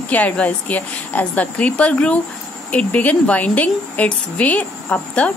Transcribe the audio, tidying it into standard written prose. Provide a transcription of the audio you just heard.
क्या advice किया? As the creeper grew, it began winding its way up the